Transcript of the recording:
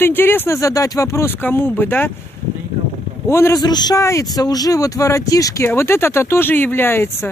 Интересно задать вопрос кому бы, да? Он разрушается уже, вот воротишки. Вот это-то тоже является.